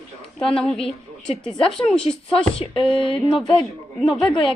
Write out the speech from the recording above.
To ona mówi, czy ty zawsze musisz coś nowego.